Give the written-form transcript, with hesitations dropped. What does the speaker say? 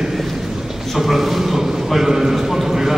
Soprattutto quello del trasporto privato.